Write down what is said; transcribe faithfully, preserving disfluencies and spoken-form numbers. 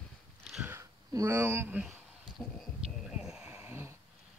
Well.